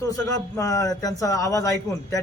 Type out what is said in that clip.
तो सगळा त्यांचा आवाज ऐकून त्या.